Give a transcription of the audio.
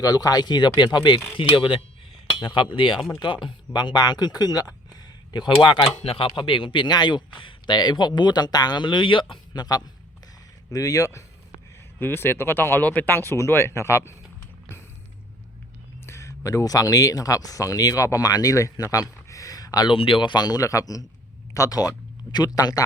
กับลูกค้าอีกทีเราเปลี่ยนผ้าเบรกทีเดียวไปเลย นะครับเดี๋ยวมันก็บางๆครึ่งๆแล้ว เดี๋ยวค่อยว่ากันนะครับผ้าเบรกมันเปลี่ยนง่ายอยู่ แต่ไอ้พวกบูทต่างๆมันรื้อเยอะนะครับ รื้อเยอะ รื้อเสร็จแล้วก็ต้องเอารถไปตั้งศูนย์ด้วยนะครับ มาดูฝั่งนี้นะครับ ฝั่งนี้ก็ประมาณนี้เลยนะครับ อารมณ์เดียวกับฝั่งนู้นแหละครับ ถ้าถอดชุดต่างๆ